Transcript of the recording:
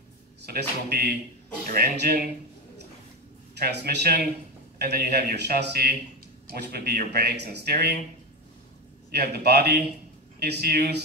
So this will be your engine, transmission, and then you have your chassis, which would be your brakes and steering. You have the body ECUs.